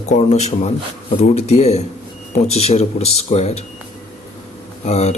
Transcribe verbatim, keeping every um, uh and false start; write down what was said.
কর্ণ সমান রুট দিয়ে পঁচিশের উপর স্কোয়ার আর।